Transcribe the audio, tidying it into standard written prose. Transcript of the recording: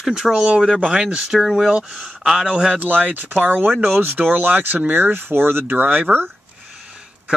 Control over there behind the steering wheel, auto headlights, power windows, door locks and mirrors for the driver.